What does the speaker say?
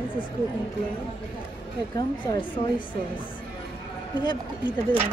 This is Cooking Club. Here comes our soy sauce. We have to eat a bit of.